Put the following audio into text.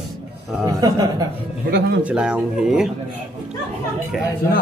Chulai hung hi. Okay.